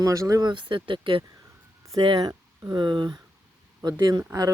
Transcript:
Можливо, все-таки це один.